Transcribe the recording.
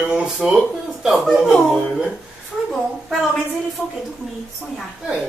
Um soco, tá bom, meu banho, né? Foi bom. Pelo menos ele foi o quê? Dormir, sonhar. É.